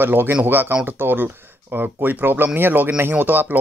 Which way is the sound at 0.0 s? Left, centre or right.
Right.